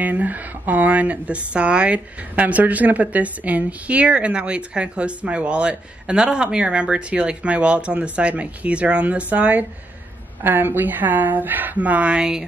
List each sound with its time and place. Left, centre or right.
0.0 s speech: right
10.4 s speech: right
12.2 s speech: centre